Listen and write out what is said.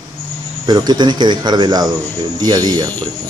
Pero ¿qué tenés que dejar de lado del día a día, por ejemplo?